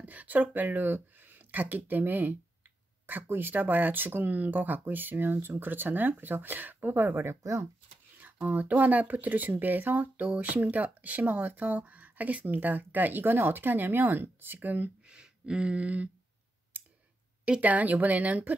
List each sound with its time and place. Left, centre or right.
0.0 s speech: right
7.2 s speech: right
8.2 s speech: right
15.0 s a sound: centre
17.6 s speech: right